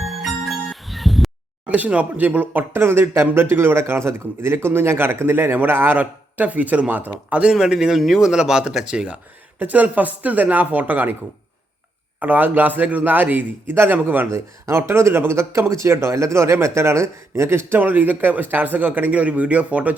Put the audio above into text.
Application open ചെയ്യുമ്പോൾ ഒട്ടനവധി ടെംപ്ലേറ്റുകൾ ഇവിടെ കാണാൻ സാധിക്കും. ഇതിലേക്കൊന്നും ഞാൻ കടക്കുന്നില്ല. നമ്മുടെ ആ ഒറ്റ ഫീച്ചർ മാത്രം. അതിനു വേണ്ടി നിങ്ങൾ ന്യൂ എന്നുള്ള ഭാഗത്ത് ടച്ച് ചെയ്യുക. ടച്ച് ചെയ്താൽ ഫസ്റ്റിൽ തന്നെ ആ ഫോട്ടോ കാണിക്കും. അതോ ആ ഗ്ലാസ്സിലേക്ക് ഇടുന്ന ആ രീതി, ഇതാണ് നമുക്ക് വേണ്ടത്. അങ്ങനെ ഒട്ടനവധി നമുക്ക് ഇതൊക്കെ നമുക്ക് ചെയ്യാം കേട്ടോ. എല്ലാത്തിനും ഒരേ മെത്തേഡാണ്. നിങ്ങൾക്ക് ഇഷ്ടമുള്ള രീതിയൊക്കെ സ്റ്റാർസൊക്കെ വെക്കണമെങ്കിൽ ഒരു വീഡിയോ ഫോട്ടോ.